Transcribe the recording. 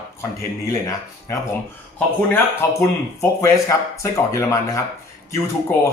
คอนเทนต์นี้เลยนะครับผมขอบคุณครับ ขอบคุณโฟกเฟสครับไส้กรอกเยอรมันนะครับกิวทูโก